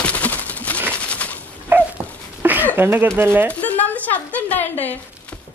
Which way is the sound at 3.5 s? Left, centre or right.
Left.